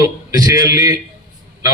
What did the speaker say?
ದಿಶೆಯಲ್ಲಿ.